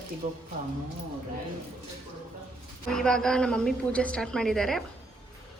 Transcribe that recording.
ಇವಾಗ ನಮ್ಮ ಮಮ್ಮಿ ಪೂಜೆ ಸ್ಟಾರ್ಟ್ ಮಾಡಿದ್ದಾರೆ.